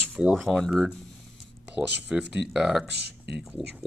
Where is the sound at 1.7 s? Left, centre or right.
Right.